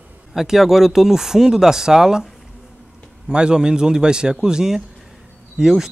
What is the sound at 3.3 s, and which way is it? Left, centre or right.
Speech, centre.